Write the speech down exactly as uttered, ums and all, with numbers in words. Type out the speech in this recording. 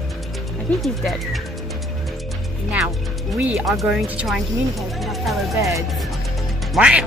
I think he's dead. Now, we are going to try and communicate with our fellow birds.